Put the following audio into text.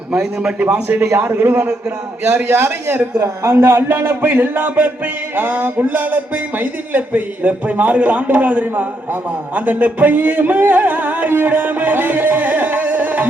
மைதன்பட்டி வாசலில் யாரு இருக்கிறார்? யார் யாரையா இருக்கிறான்? அந்த அல்லாளப்பை எல்லா பப்பை குள்ளாளப்பை மைதின் லெப்பை லெப்பை மார்கள் ஆண்டு தெரியுமா? ஆமா. அந்த லெப்பை.